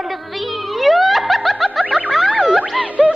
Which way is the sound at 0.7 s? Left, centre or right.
Centre.